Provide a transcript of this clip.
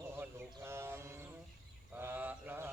สุขัง พลั